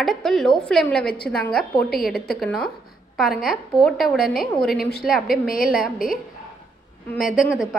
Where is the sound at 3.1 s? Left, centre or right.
Centre.